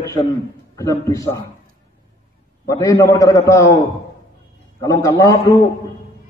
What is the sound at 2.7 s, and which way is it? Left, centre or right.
A man's voice, centre.